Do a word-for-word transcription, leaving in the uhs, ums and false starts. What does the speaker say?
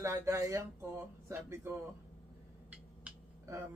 Lagayan ko, sabi ko, um,